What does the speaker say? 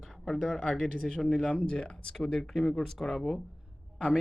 খাবার দেওয়ার আগে ডিসিশন নিলাম যে আজকে ওদের কৃমি কোর্স করাবো। আমি।